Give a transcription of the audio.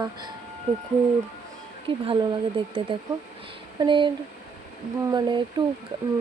পুকুর, কি ভালো লাগে দেখতে। দেখো মানে মানে একটু।